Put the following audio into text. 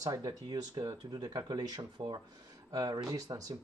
That you use to do the calculation for resistance.